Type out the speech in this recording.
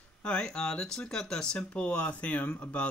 Alright, let's look at the simple theorem about